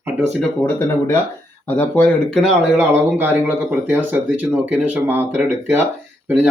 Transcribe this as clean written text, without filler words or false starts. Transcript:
അഡ്രസ്സിന്റെ കൂടെ തന്നെ വിടുക. അതേപോലെ എടുക്കുന്ന ആളുകൾ അളവും കാര്യങ്ങളൊക്കെ പ്രത്യേകം ശ്രദ്ധിച്ച് നോക്കിയതിന് ശേഷം മാത്രം എടുക്കുക. പിന്നെ.